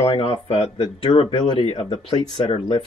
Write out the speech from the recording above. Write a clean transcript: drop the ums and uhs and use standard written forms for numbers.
Showing off the durability of the Platesetter lift